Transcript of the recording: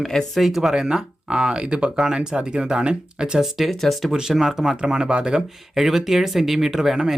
SIക്ക് പറയുന്ന ഇത് കാണാൻ സാധിക്കുന്നതാണ്. ചെസ്റ്റ് പുരുഷന്മാർക്ക് മാത്രമാണ് ബാധകം. 77 സെൻറ്റിമീറ്റർ വേണം.